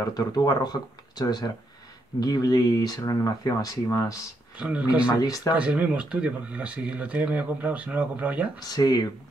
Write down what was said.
Tortuga Roja, por el hecho de ser Ghibli y ser una animación así más Son minimalista. Casi el mismo estudio, porque casi lo tiene medio comprado, si no lo ha comprado ya. Sí.